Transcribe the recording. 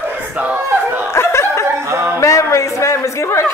Stop, stop. Memories, memories. Give her a